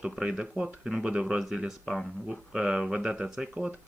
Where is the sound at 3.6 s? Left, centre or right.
Right.